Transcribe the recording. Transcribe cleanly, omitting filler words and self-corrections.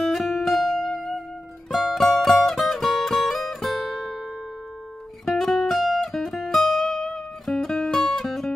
(no speech)